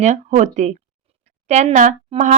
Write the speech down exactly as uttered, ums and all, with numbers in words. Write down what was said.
होते. त्यांना महा.